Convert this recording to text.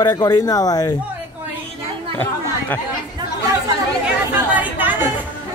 Pobre Corina, va.